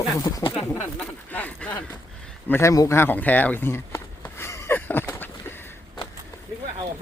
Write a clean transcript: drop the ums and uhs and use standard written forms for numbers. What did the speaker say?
นั่นนั่นนั่นนั่น ไม่ใช่มุกฮะของแท้เมื่อกี้ นึกว่าเอา